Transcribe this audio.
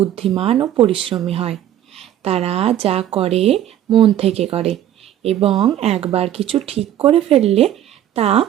বুদ্ধিমান ও পরিশ্রমী হয়। তারা যা করে মন থেকে করে এবং একবার কিছু ঠিক করে ফেললে তা।